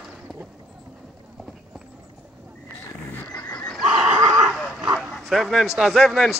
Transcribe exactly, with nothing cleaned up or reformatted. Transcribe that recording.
Zewnętrzna, zewnętrzna.